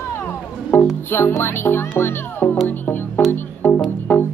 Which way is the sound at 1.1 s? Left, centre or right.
Left.